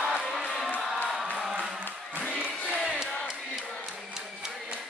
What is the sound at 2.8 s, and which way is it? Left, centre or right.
Crowd, centre.